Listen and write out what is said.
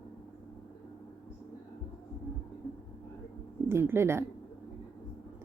దీంట్లో ఇలా.